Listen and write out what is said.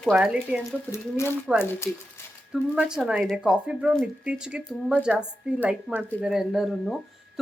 Quality ಅಂತೂ premium quality, ತುಂಬ ಚೆನ್ನಾಗಿದೆ. ಕಾಫಿ ಬ್ರೌನ್ ಇತ್ತೀಚೆಗೆ ತುಂಬ ಜಾಸ್ತಿ ಲೈಕ್ ಮಾಡ್ತಿದ್ದಾರೆ ಎಲ್ಲರೂ.